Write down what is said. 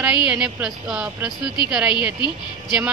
કરાઈ અને પ્રસ્તુતિ કરાઈ હતી, જેમાં.